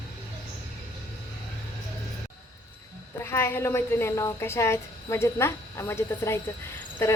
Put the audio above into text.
तर hi hello मैत्रिणींनो, कशा आहेत? मजेत ना? मजेतच राहायचं. तर.